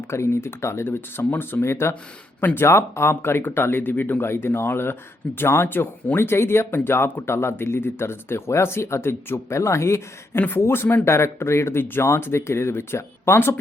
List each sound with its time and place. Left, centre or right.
0.1 s speech: left